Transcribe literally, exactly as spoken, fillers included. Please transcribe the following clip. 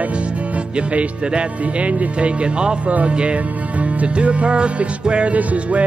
You paste it at the end, you take it off again. To do a perfect square, this is where.